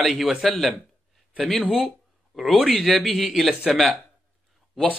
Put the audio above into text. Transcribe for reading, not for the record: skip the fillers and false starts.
عليه وسلم، فمنه عرج به إلى السماء.